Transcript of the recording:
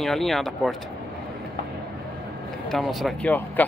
Alinhada a porta. Tentar mostrar aqui, ó.